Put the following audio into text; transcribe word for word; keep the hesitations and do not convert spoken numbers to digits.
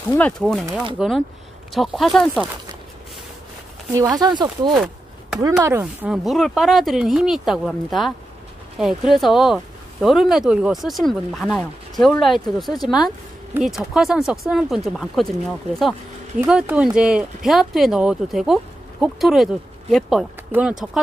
정말 좋은 애예요. 이거는 적화산석. 이 화산석도 물마름, 어, 물을 빨아들이는 힘이 있다고 합니다. 예, 그래서 여름에도 이거 쓰시는 분 많아요. 제올라이트도 쓰지만 이 적화산석 쓰는 분도 많거든요. 그래서 이것도 이제 배합토에 넣어도 되고 복토로 해도 예뻐요. 이거는 적화